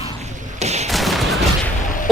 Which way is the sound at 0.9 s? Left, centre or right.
Centre.